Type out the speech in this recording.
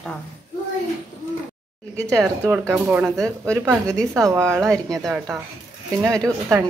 ഇതിലേക്ക് ചേർത്ത് കൊടുക്കാൻ പോണത് ഒരു പകുതി സവാള അരിഞ്ഞതാട്ടോ. പിന്നെ ഒരു തണ്ട്.